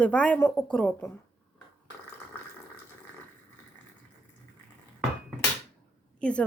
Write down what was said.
Поливаємо окропом. І